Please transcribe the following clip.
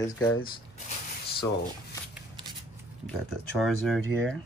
Guys, so we got the Charizard here.